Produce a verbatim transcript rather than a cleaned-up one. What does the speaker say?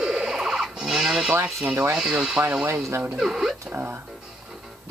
And another Galaxian door. I have to go quite a ways, though, to, to uh,